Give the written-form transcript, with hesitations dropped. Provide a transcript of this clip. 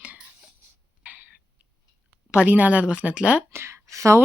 14வது வசனத்துல.